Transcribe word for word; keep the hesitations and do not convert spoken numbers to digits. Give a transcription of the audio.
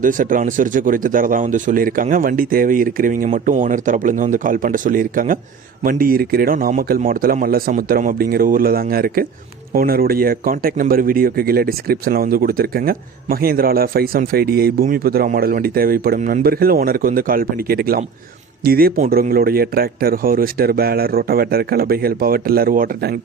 சற்று அனுசரித்து குறைத்து தரதா வந்து சொல்லியிருக்காங்க. வண்டி தேவை இருக்கிறவங்க மட்டும் ஓனர் தரப்புலேருந்து வந்து கால் பண்ண சொல்லியிருக்காங்க. வண்டி இருக்கிற இடம் நாமக்கல் மாவட்டத்தில் மல்லசமுத்திரம் அப்படிங்கிற ஊரில் தாங்க இருக்குது. ஓனருடைய கான்டாக்ட் நம்பர் வீடியோக்கு கீழே டிஸ்கிரிப்ஷனில் வந்து கொடுத்துருக்காங்க. மகேந்திராவில் five seven five D I Bhoomiputra model வண்டி தேவைப்படும் நண்பர்கள் ஓனருக்கு வந்து கால் பண்ணி கேட்டுக்கலாம். இதே போன்ற உங்களுடைய tractor, harvester, baler, rotavator, கலப்பைகள், power tiller, water tank.